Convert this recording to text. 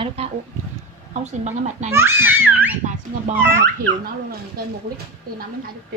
Maruka uống không xin bằng cái mạch này nhé, mạch này mà tại Singapore mà mạch hiệu nó luôn là gần 1 lít từ 5 đến 20 triệu.